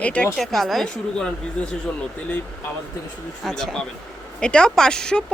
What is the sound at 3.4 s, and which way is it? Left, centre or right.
Speech, centre.